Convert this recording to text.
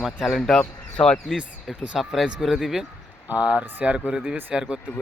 আমার চ্যানেলটা সবাই প্লিজ একটু সাবস্ক্রাইব করে দিবে আর শেয়ার করে দিবে। শেয়ার করতে।